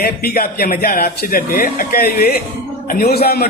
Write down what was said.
ပြီးကပြန်မကျတာဖြစ်တတ်တယ်။အကယ်၍အမျိုးအစားမ